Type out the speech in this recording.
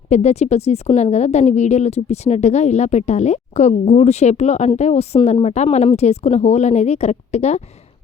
పెద్ద చిప్ప తీసుకున్నాను కదా, దాన్ని వీడియోలో చూపించినట్టుగా ఇలా పెట్టాలి. ఒక గూడు షేప్లో అంటే వస్తుందన్నమాట. మనం చేసుకున్న హోల్ అనేది కరెక్ట్గా.